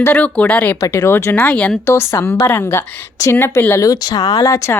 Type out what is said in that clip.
అందరూ కూడా రేపటి రోజున ఎంతో సంబరంగా చిన్నపిల్లలు చాలా చాలా.